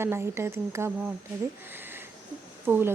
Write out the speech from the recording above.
Night అయితే ఇంకా బాగుంటుంది. పూల.